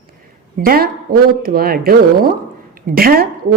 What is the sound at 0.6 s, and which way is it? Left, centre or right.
A woman's voice, right.